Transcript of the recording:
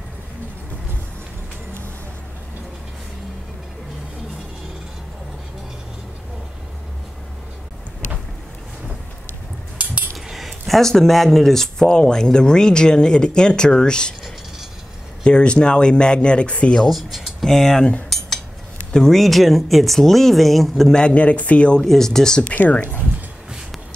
As the magnet is falling, the region it enters, there is now a magnetic field, and the region it's leaving, the magnetic field is disappearing.